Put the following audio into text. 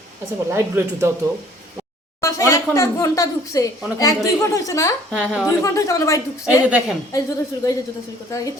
আচ্ছা, লাইটগুলো একটু দাও তো। বাসায় একটা ঘন্টা ঢুকছে। অনেকক্ষণ 1-2 ঘন্টা হয়েছে না? হ্যাঁ, 2 ঘন্টা হয়েছে আমাদের বাড়ি ঢুকছে। এই যে দেখেন, এই জুতা চুরি করে, এই যে জুতা চুরি করছে। আগে।